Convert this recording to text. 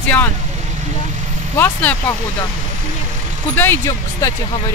Диан, классная погода. Нет. Куда идем, кстати говоря?